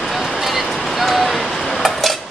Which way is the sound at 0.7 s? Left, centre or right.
Centre.